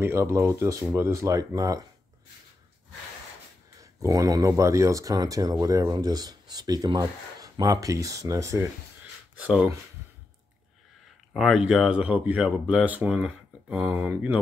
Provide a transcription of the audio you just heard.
Me upload this one, but it's like not going on nobody else's content or whatever. I'm just speaking my piece, and that's it. So, all right, you guys, I hope you have a blessed one. You know.